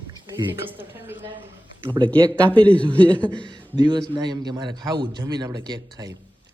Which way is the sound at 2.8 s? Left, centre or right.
Centre.